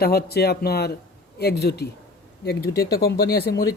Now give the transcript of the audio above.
এটা হচ্ছে আপনার একজুটি একটা কোম্পানি আছে মরিচ।